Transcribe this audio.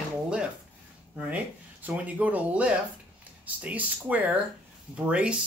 And lift, right? So when you go to lift, stay square, brace.